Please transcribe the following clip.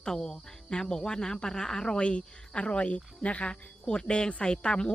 ต่อนะบอกว่าน้ำปลาร้าอร่อยอร่อยนะคะ ขวดแดงใส่ตำ